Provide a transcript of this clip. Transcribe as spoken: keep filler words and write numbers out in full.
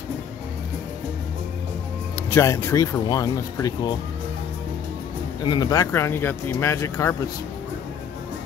Giant tree for one, that's pretty cool. And in the background, you got the magic carpets.